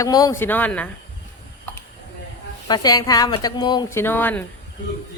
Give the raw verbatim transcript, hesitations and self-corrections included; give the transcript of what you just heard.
จักโมงสินอนนะ ป้าแซงถามว่าจักโมงสินอน คือ